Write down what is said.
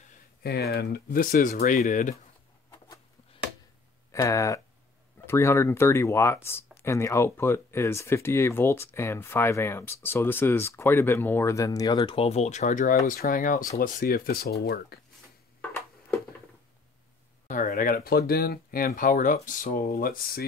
And this is rated at 330 watts, and the output is 58 volts and 5 amps. So this is quite a bit more than the other 12 volt charger I was trying out. So let's see if this will work. All right, I got it plugged in and powered up. So let's see.